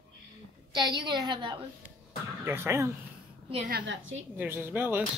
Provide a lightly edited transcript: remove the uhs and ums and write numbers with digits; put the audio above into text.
Dad, you gonna have that one? Yes, I am. You gonna have that seat? There's Isabella's.